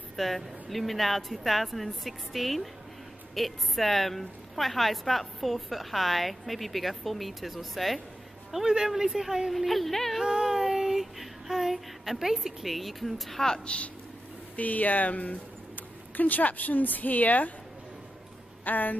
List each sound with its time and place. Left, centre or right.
0.1 s a sound: centre
0.7 s a woman's voice: centre
8.6 s a woman's voice: centre
9.6 s a woman's voice: centre
10.2 s music: right
10.5 s child singing: centre
12.2 s a woman's voice: centre
12.6 s a woman's voice: centre
13.7 s speech: left
14.6 s speech: left
16.2 s a woman's voice: left
18.6 s speech: left